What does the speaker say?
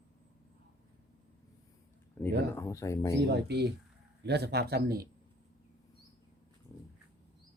อันนี้เพิ่นเอามาใส่ใหม่ 400 ปี เหลือสภาพส่ำนี้